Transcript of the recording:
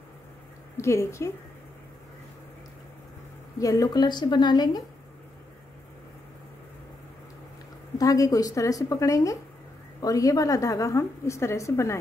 ये देखिए, yellow colour से बना लेंगे। धागे को इस तरह से पकड़ेंगे और ये वाला धागा हम इस तरह से बनाएंगे।